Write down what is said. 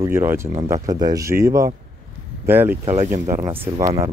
Rođendan. Dakle, da je živa, velika legendarna Silvana.